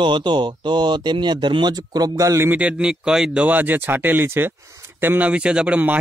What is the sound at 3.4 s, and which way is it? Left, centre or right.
Speech, right.